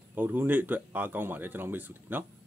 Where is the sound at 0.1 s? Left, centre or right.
Right.